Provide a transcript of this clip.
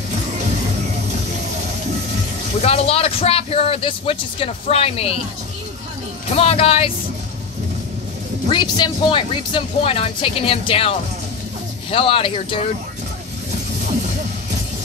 We got a lot of crap here. This witch is gonna fry me. Come on, guys. Reap's in point. Reap's in point. I'm taking him down. Hell out of here, dude.